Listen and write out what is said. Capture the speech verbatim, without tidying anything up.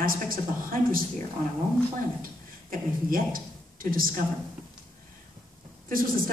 Aspects of the hydrosphere on our own planet that we've yet to discover. This was a study.